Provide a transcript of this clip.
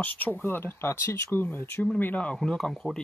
2 hedder det. Der er 10 skud med 20 mm og 100 gram krudt i.